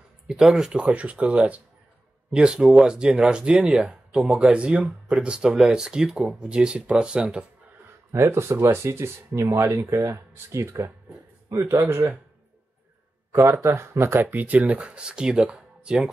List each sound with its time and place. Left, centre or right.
0.3 s speech: centre
2.3 s speech: centre
3.9 s speech: centre
4.4 s speech: centre
8.2 s speech: right
13.3 s speech: right; by 16.1 s centre